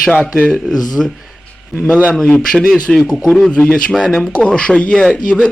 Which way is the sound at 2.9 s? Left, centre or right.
Centre.